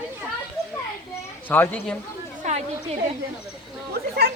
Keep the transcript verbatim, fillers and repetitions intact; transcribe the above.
Şarkı kim? Şarkı kedi.